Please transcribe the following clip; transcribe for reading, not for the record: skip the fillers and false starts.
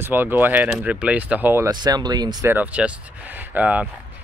As well go ahead and replace the whole assembly instead of just